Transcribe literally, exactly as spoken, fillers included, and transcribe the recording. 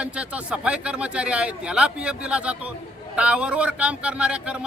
पंचायतचा सफाई कर्मचारी आहे त्याला पी एफ दिला जातो. टावरवर काम करणाऱ्या कर्म.